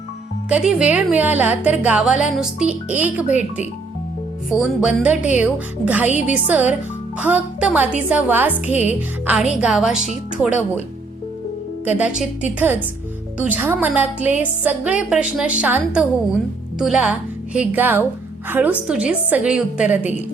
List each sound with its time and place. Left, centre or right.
0.4 s a woman's voice: centre
3.2 s speech: left
4.4 s a woman's voice: centre
11.9 s a woman's voice: centre